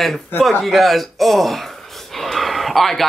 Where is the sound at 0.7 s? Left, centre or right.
Centre.